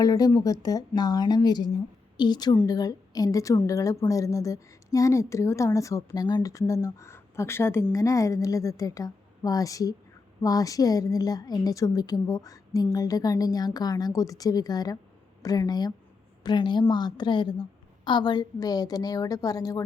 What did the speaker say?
അവളുടെ മുഖത്ത് നാണം വിരിഞ്ഞു. ഈ ചുണ്ടുകൾ എന്റെ ചുണ്ടുകളെ പുണരുന്നത് ഞാൻ എത്രയോ തവണ സ്വപ്നം കണ്ടിട്ടുണ്ടെന്നോ. പക്ഷെ അതിങ്ങനെ ആയിരുന്നില്ല ദത്തേട്ടാ. വാശി, വാശിയായിരുന്നില്ല എന്നെ ചുംബിക്കുമ്പോൾ നിങ്ങളുടെ കണ്ണിൽ ഞാൻ കാണാൻ കൊതിച്ച വികാരം. പ്രണയം, പ്രണയം മാത്രമായിരുന്നു. അവൾ വേദനയോടെ പറഞ്ഞുകൊണ്ട്.